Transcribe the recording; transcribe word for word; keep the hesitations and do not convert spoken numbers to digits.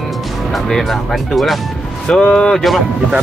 Tak boleh nak bantu lah. So jom lah kita.